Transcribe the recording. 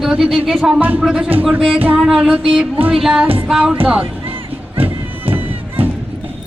অতিথিদেরকে সম্মান প্রদর্শন করবে জাহানারা লতিফ মহিলা স্কাউট দল।